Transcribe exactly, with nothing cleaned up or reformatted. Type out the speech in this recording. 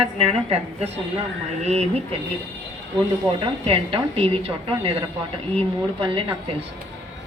జ్ఞానం పెద్ద సున్నా అమ్మా, ఏమీ తెలియదు. వండుకోవటం, తినటం, టీవీ చూడటం, నిద్రపోవటం, ఈ మూడు పనులే నాకు తెలుసు.